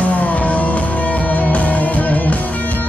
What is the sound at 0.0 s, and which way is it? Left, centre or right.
Music, left.